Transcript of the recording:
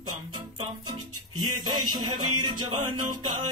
ये देश है वीर जवानों का।